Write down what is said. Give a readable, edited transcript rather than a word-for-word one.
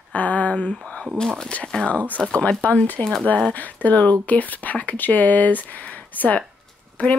What else? I've got my bunting up there, the little gift packages. So pretty